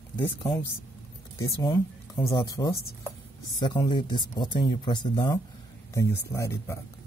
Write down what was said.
This one comes out first. Secondly, this button, you press it down, then you slide it back.